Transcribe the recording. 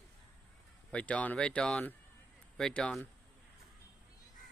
Wait on, wait on, wait on.